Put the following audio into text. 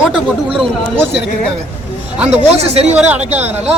ஓட்டை போட்டு உள்ள ஒரு ஓசு இறக்கிருக்காங்க. அந்த ஓசு சரி வர அடைக்காதனால.